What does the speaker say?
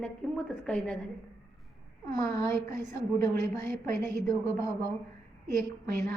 किंमतच कळेना झाली. माय काय सांगू ढवळे बाय, पहिला ही दोघं भाऊ भाऊ एक महिना.